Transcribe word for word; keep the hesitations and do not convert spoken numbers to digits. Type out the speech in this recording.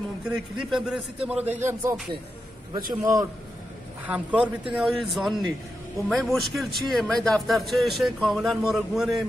ممکنه کلیپ هم برسید ما رو دقیقا زانته بچه ما همکار بیتنه آیه زانی. و می مشکل چیه؟ می دفترچه ایشه کاملا ما را گونه.